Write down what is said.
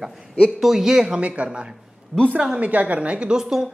एक तो ये हमें करना है। दूसरा हमें क्या करना है कि दोस्तों